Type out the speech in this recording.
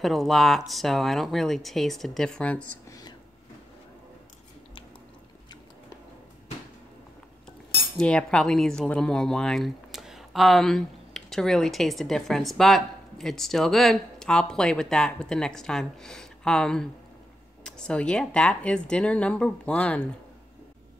Put a lot, so I don't really taste a difference. Yeah, probably needs a little more wine to really taste a difference, but it's still good. I'll play with that with the next time. So yeah, that is dinner number one.